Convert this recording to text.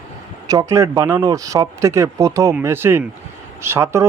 Chocolate বানানোর সবথেকে প্রথম মেশিন 17।